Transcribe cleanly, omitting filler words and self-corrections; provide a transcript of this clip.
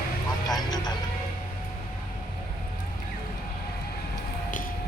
আমার টাইম দিতে হবে।